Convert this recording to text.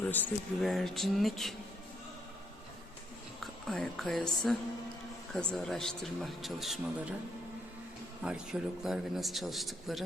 Burası da güvercinlik kayası, kazı araştırma çalışmaları, arkeologlar ve nasıl çalıştıkları.